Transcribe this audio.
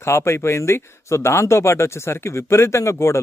కాపు అయిపోయింది. సో దాంతో పాటు వచ్చేసరికి విపరీతంగా గోడలు.